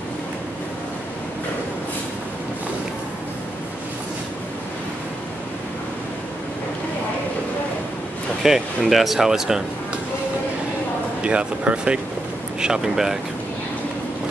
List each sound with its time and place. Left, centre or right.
8.4 s speech: centre
11.2 s speech: centre